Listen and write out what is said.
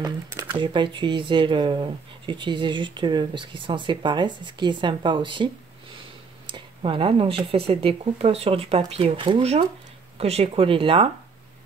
J'ai pas utilisé le... J'ai utilisé juste parce qu'ils sont séparés, c'est ce qui est sympa aussi. Voilà, donc j'ai fait cette découpe sur du papier rouge que j'ai collé là.